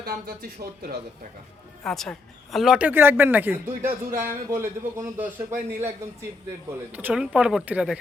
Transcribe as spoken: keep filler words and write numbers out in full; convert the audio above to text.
দাম চাচ্ছি সত্তর হাজার টাকা। আচ্ছা, আর লটেও কি রাখবেন নাকি? দুইটা জোড়ায় আমি বলে দেবো, কোনো দর্শক ভাই নিলে একদম চিপ রেট বলে দেবো। তো চলুন পরবর্তীটা দেখেন।